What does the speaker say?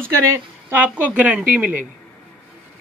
करें तो आपको गारंटी मिलेगी।